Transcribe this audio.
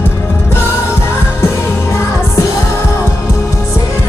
Toda a criação.